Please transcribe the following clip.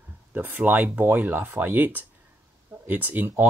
The Flyboy Lafayette. It's in